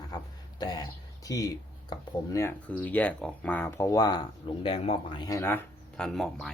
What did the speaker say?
นะครับ แต่ที่กับผมเนี่ยคือแยกออกมาเพราะว่าหลวงแดงมอบหมายให้นะ ท่านมอบหมาย